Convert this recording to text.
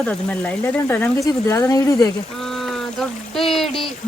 ಅದು ಮೆಲ್ಲ ಇಲ್ಲದೆ ಉಂಟು ನಮ್ಗೆ ಸಿಗುದಿಲ್ಲ, ಅದನ್ನ ಹಿಡಿಯುದು ಹೇಗೆ? ದೊಡ್ಡ ಏಡಿ.